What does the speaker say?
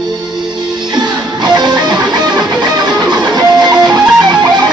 (no speech)